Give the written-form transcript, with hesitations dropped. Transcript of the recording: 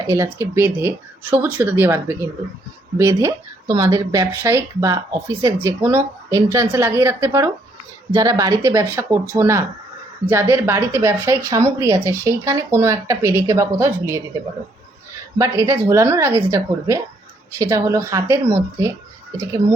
এলাচকে বেঁধে সবুজ সুতো দিয়ে বাঁধবে কিন্তু, বেঁধে তোমাদের ব্যবসায়িক বা অফিসের যে কোনো এন্ট্রান্সে লাগিয়ে রাখতে পারো। যারা বাড়িতে ব্যবসা করছো না, যাদের বাড়িতে ব্যবসায়িক সামগ্রী আছে, সেইখানে কোনো একটা পেরেকে বা কোথাও ঝুলিয়ে দিতে পারো। বাট এটা ঝোলানোর আগে যেটা করবে সেটা হলো হাতের মধ্যে এটাকে।